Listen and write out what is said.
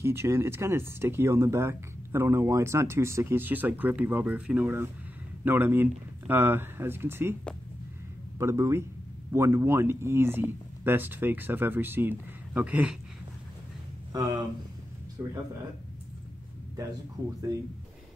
Keychain. It's kind of sticky on the back. I don't know why. It's not too sticky. It's just like grippy rubber, if you know what I mean. As you can see, Badaboui, 1-1, easy. Best fakes I've ever seen. Okay. So we have that. That's a cool thing.